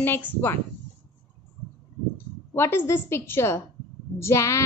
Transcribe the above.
Next one. What is this picture? Jam.